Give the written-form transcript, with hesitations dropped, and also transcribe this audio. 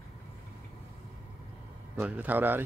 Rồi cứ tháo đá đi.